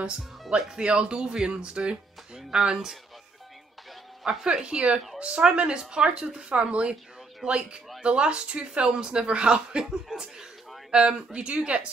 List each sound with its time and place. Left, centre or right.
0.7 s speech: centre
4.2 s speech: centre
4.5 s a woman's voice: right